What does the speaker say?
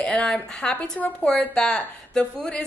And I'm happy to report that the food is